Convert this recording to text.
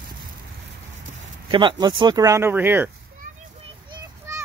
Come on, let's look around over here.